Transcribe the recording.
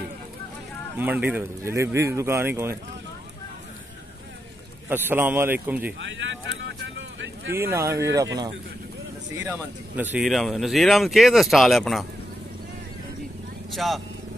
मंडी दे विच जलेबी दी दुकान ही कोई। अस्सलाम वालेकुम जी, की नाम वीर अपना? नसीर अहमद जी। नसीर अहमद। नसीर अहमद, केह् दा स्टाल है अपना? चाह।